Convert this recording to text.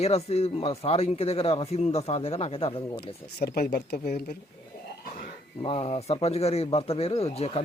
ఏ రసీదు మా సార్ ఇంటి దగ్గర రసీదు ఉందా సార్ దగ్గర నాకైతే అర్థం కావట్లేదు సార్. సర్పంచ్ భర్త పేరు? మా సర్పంచ్ గారి భర్త పేరు.